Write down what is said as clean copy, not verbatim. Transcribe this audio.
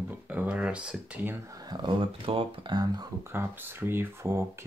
Versatin laptop and hook up 3 4K.